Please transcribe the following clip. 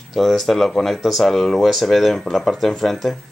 Entonces este lo conectas al USB de la parte de enfrente.